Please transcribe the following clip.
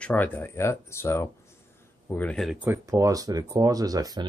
Tried that yet, so we're going to hit a quick pause for the cause as I finish.